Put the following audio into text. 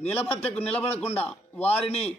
నిలబడకుండా వారిని.